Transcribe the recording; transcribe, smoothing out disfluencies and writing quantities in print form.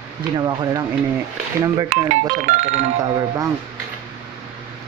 Ginawa ko na lang, kinonvert ko na lang po sa battery ng power bank.